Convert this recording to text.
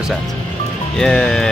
Yay!